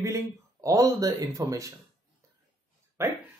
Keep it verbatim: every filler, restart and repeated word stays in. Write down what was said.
Revealing all the information, right?